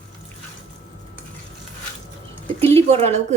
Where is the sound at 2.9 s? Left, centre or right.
Right.